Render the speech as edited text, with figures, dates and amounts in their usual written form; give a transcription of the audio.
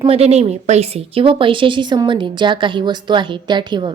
मध्ये नेहमी पैसे किंवा पैशाशी संबंधित ज्या काही वस्तू आहेत त्या ठेवाव्या.